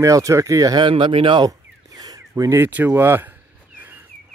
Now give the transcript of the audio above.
Male turkey, a hen, let me know. We need to